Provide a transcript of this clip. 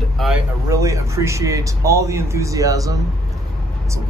I really appreciate all the enthusiasm. It's a